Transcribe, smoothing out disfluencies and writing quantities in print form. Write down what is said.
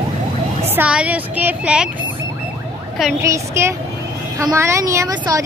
सारे उसके flags countries के, हमारा नहीं है बस सऊदी।